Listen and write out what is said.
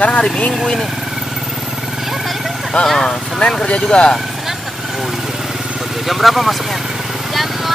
Sekarang hari Minggu ini. Iya, tadi kan kerja. Senin kerja juga. Senin kerja. Oh iya, kerja. Jam berapa masuknya? Jam.